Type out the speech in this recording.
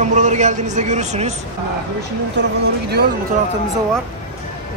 Buraları geldiğinizde görürsünüz. Şimdi bu tarafa doğru gidiyoruz. Bu tarafta müze var.